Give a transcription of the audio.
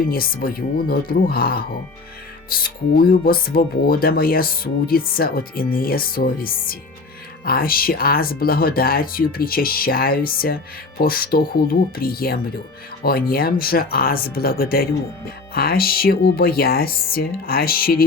Не свою, но другаго. Вскую бо свобода моя судится от иныя совести? Аще аз благодатию причащаюся, почто хулу приемлю? О немже аз благодарю. Аще убо ясте, аще ли